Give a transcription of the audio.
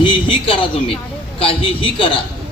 काहीही करा तुम्ही, काहीही करा.